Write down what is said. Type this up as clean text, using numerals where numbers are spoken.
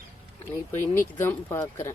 இப்போ இன்னைக்கு தான் பார்க்குறேன்.